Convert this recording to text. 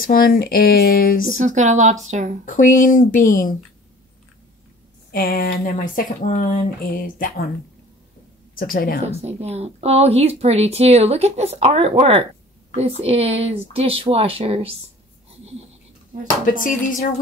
This one is... This one's got a lobster. Queen Bean. And then my second one is that one. It's upside down. It's upside down. Oh, he's pretty too. Look at this artwork. This is dishwashers. But see, these are